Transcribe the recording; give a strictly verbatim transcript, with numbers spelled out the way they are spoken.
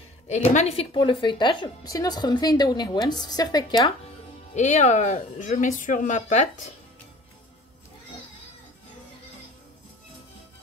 Il est magnifique pour le feuilletage. Sinon, et euh, je mets sur ma pâte.